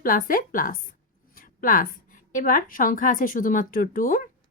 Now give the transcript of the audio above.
প্লাসে plus plus. এবার সংখ্যা আছে শুধুমাত্র 2।